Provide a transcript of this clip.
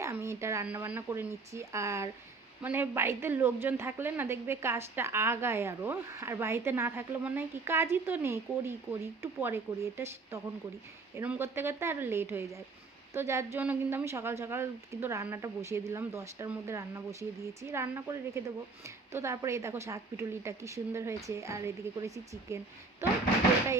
আমি এটা রান্না বান্না করে নিচ্ছি। আর মানে বাড়িতে লোকজন থাকলে না দেখবে কাজটা আগায় আরও, আর বাড়িতে না থাকলে মনে হয় কি কাজই তো নেই, করি করি একটু পরে করি, এটা তখন করি, এরম করতে করতে আরও লেট হয়ে যায়। তো যার জন্য কিন্তু আমি সকাল সকাল কিন্তু রান্নাটা বসিয়ে দিলাম, 10টার মধ্যে রান্না বসিয়ে দিয়েছি, রান্না করে রেখে দেবো। তো তারপরে এই দেখো শাক পিটুলিটা কী সুন্দর হয়েছে, আর এদিকে করেছি চিকেন। তো ভিডিওটা।